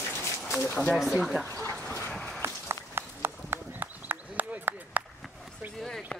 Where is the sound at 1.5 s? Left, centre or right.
Left.